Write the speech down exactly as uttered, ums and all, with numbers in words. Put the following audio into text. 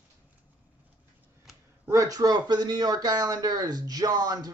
Retro for the New York Islanders, John.